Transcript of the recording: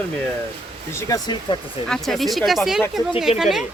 Rishika silk থাকতেছে। আচ্ছা, Rishika silk এবং এখানে।